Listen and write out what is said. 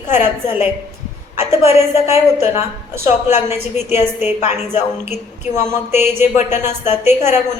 खराब झालं आहे. आता बऱ्याचदा काय होतं ना, शॉक लागण्याची भीती असते पाणी जाऊन किंवा मग ते जे बटन असतात ते खराब होण्या.